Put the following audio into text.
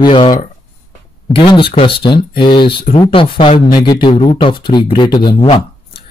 We are given this question, is root of 5 negative root of 3 greater than 1?